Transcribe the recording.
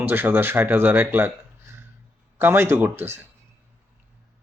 50,000, 60,000, 1 লাখ কামাই তো করতেছে।